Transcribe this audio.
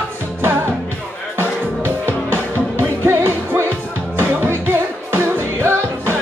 Time. We can't quit till we get to the other side.